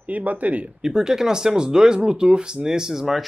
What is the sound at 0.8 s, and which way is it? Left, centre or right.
Speech, centre.